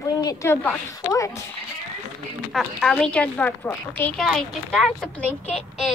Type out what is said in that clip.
Bring it to the back fort. I'll meet you at the back fort. Okay, guys, just that's a blanket. And